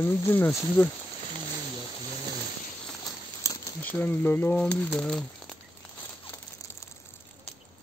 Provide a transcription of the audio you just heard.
Ní jìnnà síbẹ̀. Iṣẹ́ ń lọ lọ́wọ́ níbí báyìí o.